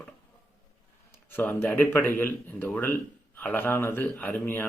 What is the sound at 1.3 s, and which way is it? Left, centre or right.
A man's voice, left.